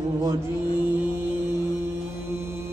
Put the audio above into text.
الرجيم.